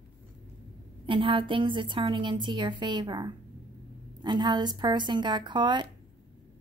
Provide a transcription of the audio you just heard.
And how things are turning into your favor. And how this person got caught.